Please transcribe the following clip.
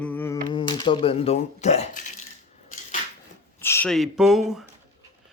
To będą te 3,5.